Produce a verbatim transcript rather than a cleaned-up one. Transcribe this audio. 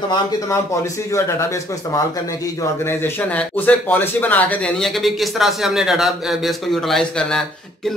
तमाम की तमाम पॉलिसी जो है डाटाबेस को इस्तेमाल करने की, जो ऑर्गेनाइजेशन है उसे एक पॉलिसी बना के देनी है कि भाई किस तरह से हमने डाटाबेस को यूटिलाइज करना है, किन।